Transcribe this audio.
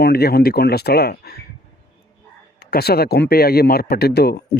ಗೆ ಹೊಂದಿಕೊಂಡ ಸ್ಥಳ ಕಸದ ಕೊಂಪೆಯಾಗಿ ಮಾರ್ಪಟ್ಟಿದ್ದು.